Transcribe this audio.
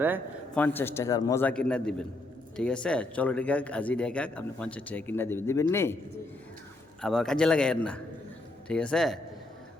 50 টাকার মজা কিনা দিবেন, ঠিক আছে? চলো টাকা আজি টাকা আপনি 50 টাকা কিনা দিবেন, দিবেন নি? আবার কাজে লাগাইয়েন না, ঠিক আছে?